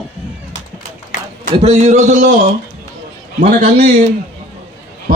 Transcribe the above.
ఇప్పుడు ఈ రోజుల్లో మనకన్నీ.